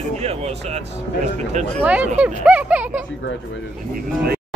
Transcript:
Yeah, well, so that's his potential. Why are they red? She graduated.